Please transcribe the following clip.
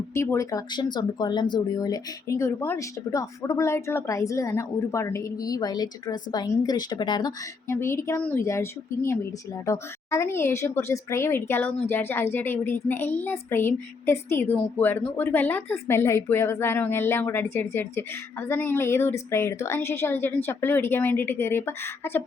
അടിപൊളി കളക്ഷൻസ് ഉണ്ട് കൊല്ലം സുഡിയോയിൽ. എനിക്ക് ഒരുപാട് ഇഷ്ടപ്പെട്ടു. അഫോർഡബിൾ ആയിട്ടുള്ള പ്രൈസിൽ തന്നെ ഒരുപാടുണ്ട്. എനിക്ക് ഈ വയലറ്റ് ഡ്രസ്സ് ഭയങ്കര ഇഷ്ടപ്പെട്ടായിരുന്നു. ഞാൻ മേടിക്കണം എന്ന് വിചാരിച്ചു, പിന്നെ ഞാൻ മേടിച്ചില്ല കേട്ടോ. അതിനുശേഷം കുറച്ച് സ്പ്രേ മേടിക്കാമല്ലോ എന്ന് വിചാരിച്ച് അൽചേട്ടൻ ഇവിടെ ഇരിക്കുന്ന എല്ലാ സ്പ്രേയും ടെസ്റ്റ് ചെയ്ത് നോക്കുമായിരുന്നു. ഒരു വല്ലാത്ത സ്മെല്ലായിപ്പോയി അവസാനം അങ്ങ് എല്ലാം കൂടെ അടിച്ചടിച്ചടിച്ച് അവസാനം ഞങ്ങൾ ഏതോ ഒരു സ്പ്രേ എടുത്തു. അതിനുശേഷം അൽചേട്ടൻ ചപ്പൽ മേടിക്കാൻ വേണ്ടിയിട്ട് കയറിയപ്പോൾ ആ ചപ്പൽ.